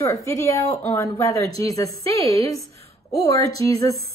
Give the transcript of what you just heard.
Short video on whether Jesus saves or Jesus